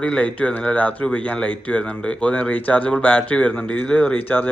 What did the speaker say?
Light വരുന്നില്ല, രാത്രി ഉപയോഗിക്കാൻ ലൈറ്റ് വരുന്നുണ്ട്. അതുപോലെ റീചാർജബിൾ ബാറ്ററി വരുന്നുണ്ട്. ഇതിൽ റീചാർജബിൾ.